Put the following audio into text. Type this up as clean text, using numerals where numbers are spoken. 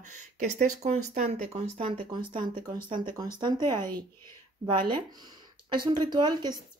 Que estés constante, constante, constante, constante, constante ahí, ¿vale? Es un ritual que es